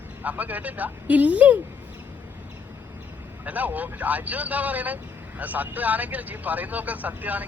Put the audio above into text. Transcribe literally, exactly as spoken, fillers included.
അമ്മ കേട്ടില്ല? ഇല്ലേ. അല്ല, ഓ- അജു എന്താ പറയണേ? സത്യമാണെങ്കിൽ, ജീ പറയുന്നതൊക്കെ സത്യമാണെങ്കിൽ.